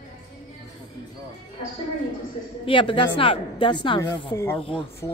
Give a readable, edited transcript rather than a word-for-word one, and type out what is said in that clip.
That's what these are. Yeah, but that's not If you have a full. hardwood floor.